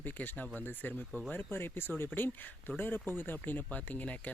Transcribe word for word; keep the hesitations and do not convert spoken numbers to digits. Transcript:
நோட்டிஃபிகேஷனாக வந்து சேரும். இப்போ வரப்போகிற எபிசோடு எப்படி தொடர போகுது அப்படின்னு பார்த்தீங்கன்னாக்கா.